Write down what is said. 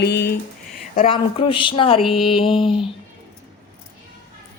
Ramakrishna Hari.